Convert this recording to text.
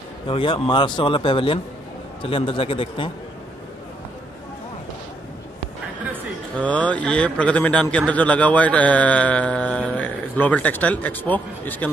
हो गया महाराष्ट्र वाला पेवेलियन, चलिए अंदर जाके देखते हैं। तो ये प्रगति मैदान के अंदर जो लगा हुआ है global textile expo, इसके अंदर।